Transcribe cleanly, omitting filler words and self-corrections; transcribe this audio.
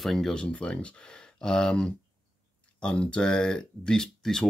Fingers and things. And these whole